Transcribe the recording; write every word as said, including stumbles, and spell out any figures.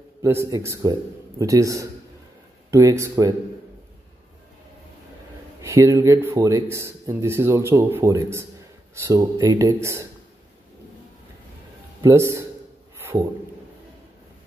Plus x square, which is two x square. Here you'll get four x and this is also four x. So eight x plus four.